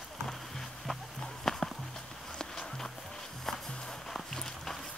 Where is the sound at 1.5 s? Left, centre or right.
Centre.